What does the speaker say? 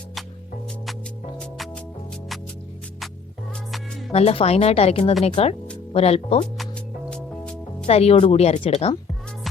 നല്ല ഫൈനായിട്ട് അരയ്ക്കുന്നതിനേക്കാൾ ഒരല്പം തരിയോടുകൂടി അരച്ചെടുക്കാം.